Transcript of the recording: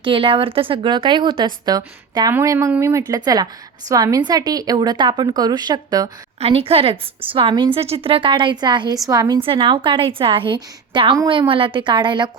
केल्यावर तर सगळं काही होत असतं. त्यामुळे मग मी म्हटलं चला, स्वामींसाठी एवढं तर आपण करूच शकतो. आणि खरंच स्वामींचं चित्र काढायचं आहे, स्वामींचं नाव काढायचं आहे, त्यामुळे मला ते काढायला.